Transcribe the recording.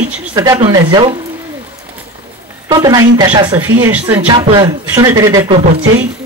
Aici, să dea Dumnezeu, tot înainte așa să fie și să înceapă sunetele de clopoței.